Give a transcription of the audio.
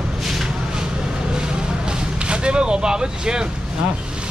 啊，这要500，要1000。啊。